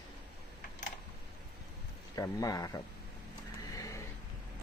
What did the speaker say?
แกมมาครับ